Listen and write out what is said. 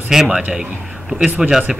Same आ जाएगी। तो इस वजह से।